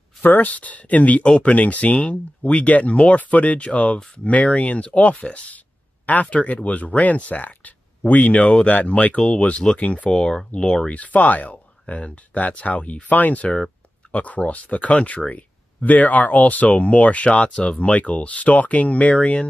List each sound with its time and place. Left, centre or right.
0.2 s speech: left
0.5 s speech: left
1.2 s speech: left
1.5 s speech: left